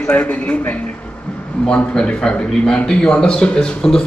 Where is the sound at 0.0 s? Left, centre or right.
Left.